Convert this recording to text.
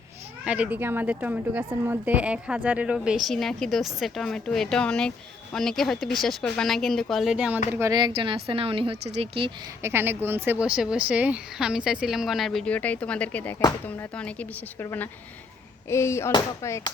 আর এদিকে আমাদের টমেটো গাছের মধ্যে 1000-এরও বেশি নাকি দোষছে টমেটো। এটা অনেকে হয়তো বিশ্বাস করবে না, কিন্তু অলরেডি আমাদের ঘরে একজন আছে না, উনি হচ্ছে যে কি এখানে গুনছে বসে বসে। আমি চাইছিলাম গনার ভিডিওটাই তোমাদেরকে দেখাইতে, তোমরা তো অনেকেই বিশ্বাস করবে না। এই অল্প কয়েক।